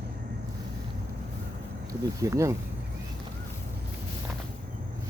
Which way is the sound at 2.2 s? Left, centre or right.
Centre.